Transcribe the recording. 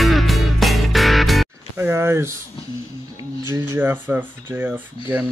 Hi guys, GGFFJF again.